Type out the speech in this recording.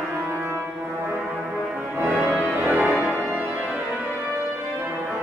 (no speech)